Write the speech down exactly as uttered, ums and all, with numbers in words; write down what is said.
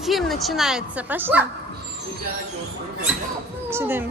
Фильм начинается, пошли. Çiğdem.